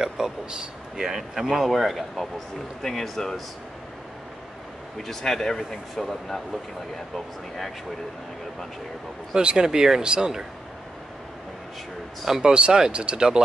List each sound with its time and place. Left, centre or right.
0.0 s speech: centre
4.9 s speech: centre
9.3 s speech: right
12.4 s speech: right